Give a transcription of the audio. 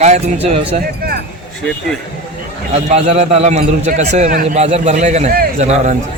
काय तुमचा व्यवसाय? शेती. आज बाजारात आला मंद्रुपचं, कसं आहे, म्हणजे बाजार भरलाय का नाही जनावरांचा?